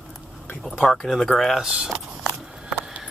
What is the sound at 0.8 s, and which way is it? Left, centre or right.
Speech, centre.